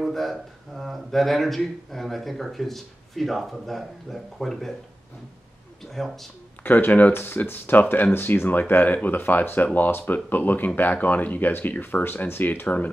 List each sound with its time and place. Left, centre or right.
0.0 s speech: centre
5.9 s speech: centre
6.6 s speech: left
7.1 s speech: left
12.6 s speech: left